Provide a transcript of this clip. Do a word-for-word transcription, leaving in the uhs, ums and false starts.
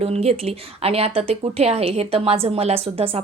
घेतली आणि आता ते कुठे आहे हे तर माझं मलासुद्धा साप.